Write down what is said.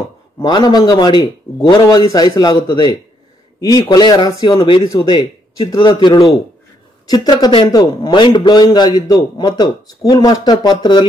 ಮಾನಭಂಗ ಮಾಡಿ ಘೋರವಾಗಿ ಸಾಯಿಸಲಾಗುತ್ತದೆ. ಈ ಕೊಲೆಯ ರಹಸ್ಯವನ್ನು ಭೇದಿಸುವುದೇ ಚಿತ್ರದ ತಿರುಳು. ಚಿತ್ರಕಥೆಯಂತೂ ಮೈಂಡ್ ಬ್ಲೋಯಿಂಗ್ ಆಗಿದ್ದು ಮತ್ತು ಸ್ಕೂಲ್ ಮಾಸ್ಟರ್ ಪಾತ್ರದಲ್ಲಿ.